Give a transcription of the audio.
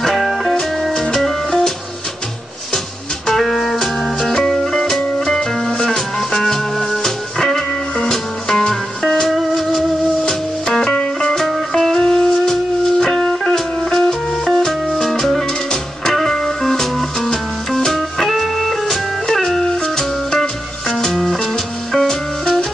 (no speech)